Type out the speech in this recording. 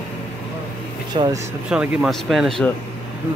I'm trying to get my Spanish up.